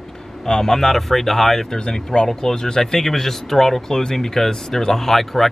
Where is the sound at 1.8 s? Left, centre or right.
Centre.